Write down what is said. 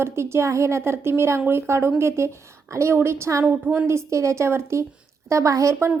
वरती जे आहे ना तर ती मी रांगोळी काढून घेते आणि एवढी छान उठवून दिसते त्याच्यावरती. आता बाहेर पण.